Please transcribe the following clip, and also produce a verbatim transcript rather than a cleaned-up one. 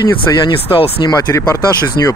Я не стал снимать репортаж из нее.